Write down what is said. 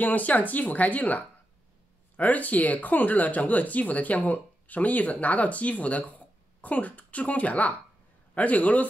经向基辅开进了，而且控制了整个基辅的天空。什么意思？拿到基辅的控制制空权了，而且俄罗斯。